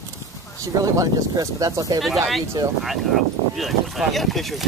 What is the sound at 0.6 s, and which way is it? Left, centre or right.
Speech, right.